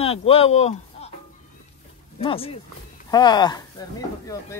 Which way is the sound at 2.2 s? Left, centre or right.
Centre.